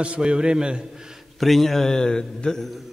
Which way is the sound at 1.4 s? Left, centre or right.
Centre.